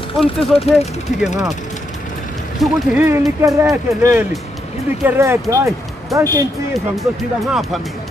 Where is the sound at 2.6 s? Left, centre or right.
Centre.